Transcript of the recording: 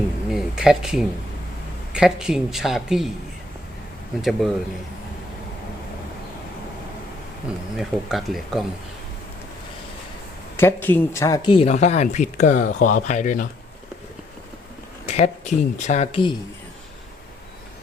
นี่ Cat King Cat King Sharky มันจะเบลอร์นี่ ไม่โฟกัสเลยกล้อง Cat King Sharky เนาะถ้าอ่านผิดก็ขออภัยด้วยเนาะ Cat King Sharky.